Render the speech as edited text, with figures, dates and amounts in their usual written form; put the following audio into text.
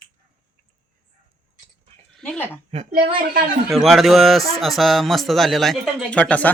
निघला का? लय भारी काढलं. तर वाढदिवस असा मस्त झालेला आहे छोटासा.